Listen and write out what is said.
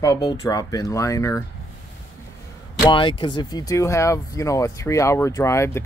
Bubble drop-in liner. Why? Because if you do have, you know, a 3-hour drive to